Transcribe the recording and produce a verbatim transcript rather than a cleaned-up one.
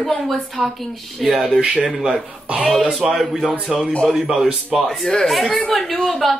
Everyone was talking shit. Yeah, they're shaming like, oh, that's why we don't tell anybody about their spots. Yeah. Everyone knew about